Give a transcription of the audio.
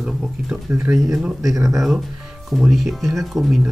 Un poquito. El relleno degradado, como dije, es la combinación.